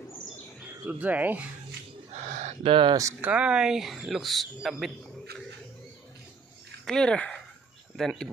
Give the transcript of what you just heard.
Today, the sky looks a bit clearer than it